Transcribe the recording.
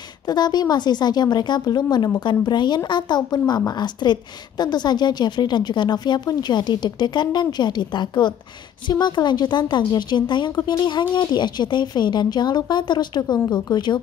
Tetapi masih saja mereka belum menemukan Brian ataupun Mama Astrid. Tentu saja Jeffrey dan juga Novia pun jadi deg-degan dan jadi takut. Simak kelanjutan Takdir Cinta yang Kupilih hanya di SCTV dan jangan lupa terus dukung Gogojo.